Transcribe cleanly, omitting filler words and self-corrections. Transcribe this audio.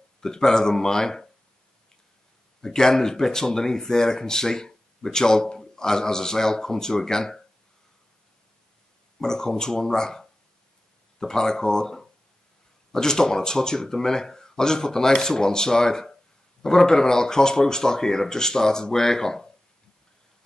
that's better than mine. Again, there's bits underneath there I can see, which I'll, as I say, I'll come to again when I come to unwrap the paracord. I just don't want to touch it at the minute. I'll just put the knife to one side. I've got a bit of an old crossbow stock here I've just started work on.